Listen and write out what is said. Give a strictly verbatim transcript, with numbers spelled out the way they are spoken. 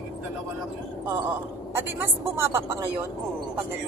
Dalawa lang yun. Oo. Adi, mas bumaba pa ngayon. Oo. Pag